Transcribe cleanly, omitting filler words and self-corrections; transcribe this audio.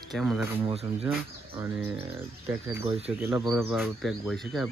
क्या मजाको मौसम छ। अनि प्याक स्याक गरिसक्यो, लगभग लगभग अब प्याक भइसक्यो। अब।